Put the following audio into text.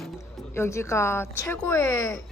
여기가 최고의.